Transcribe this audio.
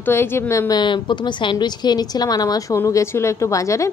তো এই যে প্রথমে স্যান্ডউইচ খেয়ে নিচ্ছিলাম, আর আমার সোনু গেছিলো একটু বাজারে।